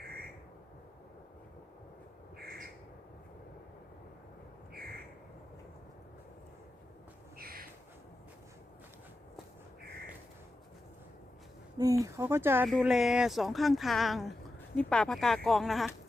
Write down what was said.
นี่เขาก็จะดูแลสองข้างทาง นี่ป่าพกากองนะคะ